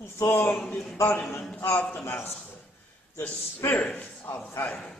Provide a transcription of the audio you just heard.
Formed embodiment of the Master, the spirit of Kaihu.